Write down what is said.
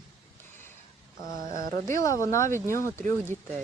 Родила вона від нього трьох дітей.